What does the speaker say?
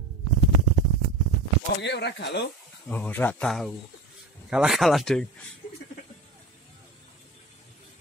Wonge ora galau. Ora tahu. Kalah-kalah ding.